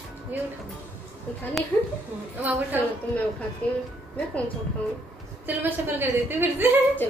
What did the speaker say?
ये उठाओ। उठा लिया। अब आप उठाओ। चलो तो मैं उठाती हूँ। मैं कौन सा उठाऊँ? चलो मैं शफल कर देती हूँ फिर से। चलो।